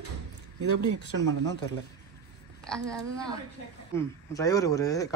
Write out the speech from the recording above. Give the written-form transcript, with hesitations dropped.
இது எப்படி எக்ஸ்டெண்ட் பண்ணுறதுன்னு தெரில. அதுதான். டிரைவர் ஒரு.